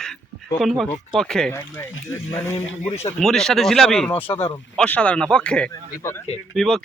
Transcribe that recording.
কোন পক্ষে? মানে মুড়ির সাথে জিলাপি। অসাধারণ। অসাধারণ না, পক্ষে? বিপক্ষে। বিপক্ষে।